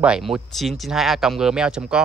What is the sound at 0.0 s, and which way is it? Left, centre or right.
Speech, centre.